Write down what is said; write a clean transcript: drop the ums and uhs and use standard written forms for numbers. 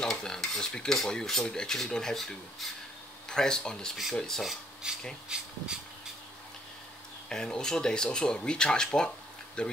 Of the speaker for you, so you actually don't have to press on the speaker itself. Okay, and also there is also a recharge port. The